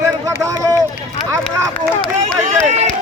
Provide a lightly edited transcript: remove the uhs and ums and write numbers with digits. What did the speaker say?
কথা হলো আমরা বহুদিন।